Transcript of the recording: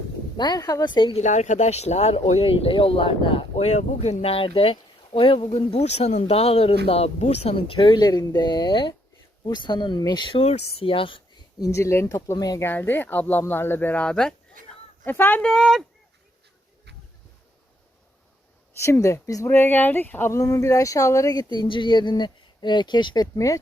Merhaba sevgili arkadaşlar, Oya ile yollarda. Oya bugün nerede? Oya bugün Bursa'nın dağlarında, Bursa'nın köylerinde, Bursa'nın meşhur siyah incirlerini toplamaya geldi ablamlarla beraber. Efendim? Şimdi biz buraya geldik. Ablamın bir aşağılara gitti incir yerini keşfetmeye.